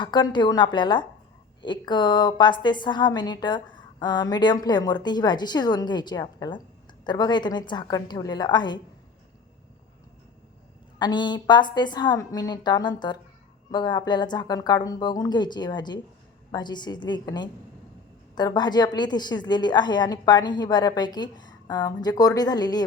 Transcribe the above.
झाकण ठेवून आपल्याला एक 5 ते 6 मिनिटं मीडियम फ्लेमवरती ही भाजी शिजवून घ्यायची आहे आपल्याला. तर बघा, इथे मी झाकण ठेवलेलं आहे आणि 5 ते 6 मिनिटानंतर बघा, आपल्याला झाकण काढून बघून घ्यायची आहे भाजी, भाजी शिजली की नाही. तर भाजी आपली इथे शिजलेली आहे आणि पाणीही बऱ्यापैकी म्हणजे कोरडी झालेली आहे.